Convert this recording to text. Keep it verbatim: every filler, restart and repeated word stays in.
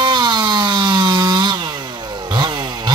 (no speech)